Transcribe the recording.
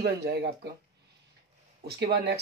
बन जाएगा आपका। उसके बाद नेक्स्ट।